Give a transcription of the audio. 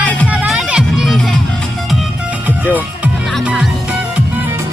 কিচ্ছু।